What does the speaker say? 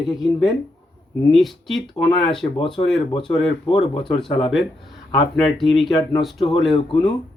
দেখে কিনবেন, নিশ্চিত অনায়াসে বছরের বছরের পর বছর চালাবেন। আপনার টিভি কার্ড নষ্ট হলেও কোনো